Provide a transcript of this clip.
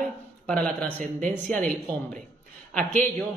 para la trascendencia del hombre. Aquellos